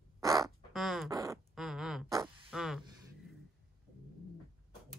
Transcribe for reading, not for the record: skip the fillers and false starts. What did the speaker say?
うん。うんうん。うん。